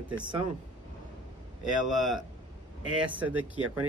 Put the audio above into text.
Proteção, ela, essa daqui, a